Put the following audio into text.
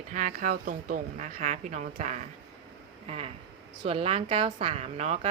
75 เข้าตรงๆนะคะ พี่น้องจ๋า ส่วนล่าง 93 เนาะ